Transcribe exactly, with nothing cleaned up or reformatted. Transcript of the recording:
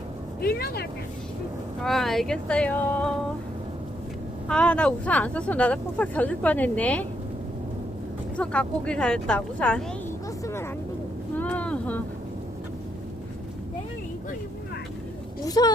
일로 가자. 아, 알겠어요. 아, 나 우산 안 써서 나도 폭삭 젖을 뻔했네. 우산 갖고 오길 잘했다, 우산. 내일 이거 쓰면 안 돼. 아, 내일 이거 입으면 안 돼. 우산.